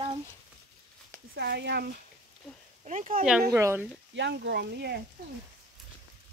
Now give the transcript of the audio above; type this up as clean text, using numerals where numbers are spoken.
This I am. What I call Young grown. Young grown, yeah.